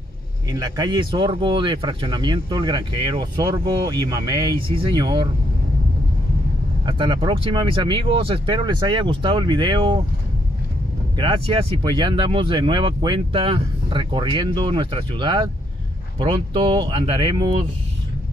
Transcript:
En la calle Sorgo de Fraccionamiento El Granjero, Sorgo y Mamey, sí señor. Hasta la próxima, mis amigos, espero les haya gustado el video. Gracias y pues ya andamos de nueva cuenta recorriendo nuestra ciudad. Pronto andaremos.